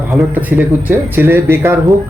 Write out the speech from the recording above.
ভালো একটা ছেলে খুঁজছে, ছেলে বেকার হোক।